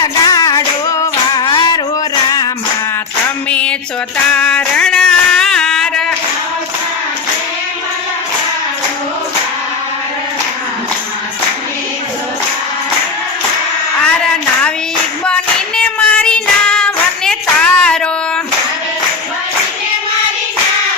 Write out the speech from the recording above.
લગાડો વારો રામા, તમે છો તારણાર. આર નાવિક બનીને મારી નાવને તારો.